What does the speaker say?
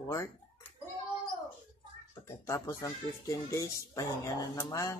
Work. Pagkatapos ng 15 days, pahinga na naman.